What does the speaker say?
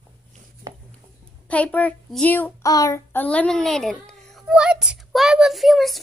Paper, you are eliminated. What? Why would viewers